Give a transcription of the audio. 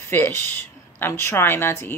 Fish. I'm trying not to eat.